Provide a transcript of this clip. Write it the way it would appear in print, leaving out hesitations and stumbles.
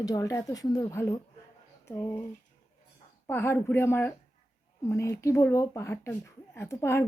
জলটা এত সুন্দর ভালো। তো পাহাড় ঘুরে আমার মানে কি বলবো, পাহাড়টা এত পাহাড়।